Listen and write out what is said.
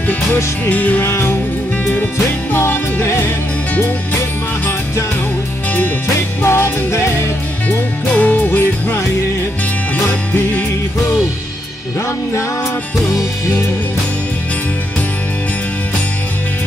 Can push me around. It'll take more than that. Won't get my heart down. It'll take more than that. Won't go away crying. I might be broke, but I'm not broken.